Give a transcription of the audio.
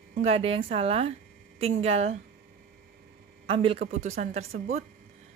Nggak ada yang salah, tinggal ambil keputusan tersebut.